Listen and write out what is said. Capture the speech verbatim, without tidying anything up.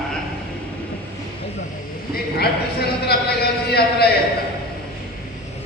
एक आठ दिवसानंतर आपल्या गावची यात्रा आहे आता.